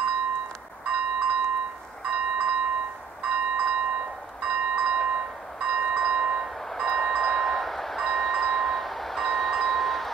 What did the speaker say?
(no speech)